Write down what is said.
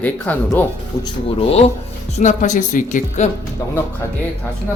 4칸으로 우측으로 수납하실 수 있게끔 넉넉하게 다 수납.